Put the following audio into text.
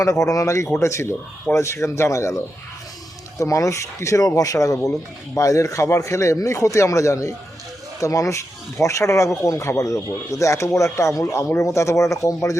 একটা ঘটনা নাকি ঘটেছিল, পরে সেখানে জানা গেল। তো মানুষ কিসের ওপর ভরসা রাখবে বলুন? বাইরের খাবার খেলে এমনিই ক্ষতি আমরা জানি, তো মানুষ ভরসাটা রাখবে কোন খাবারের ওপর? যদি এত বড় একটা আমুলের মতো এত বড় একটা কোম্পানি।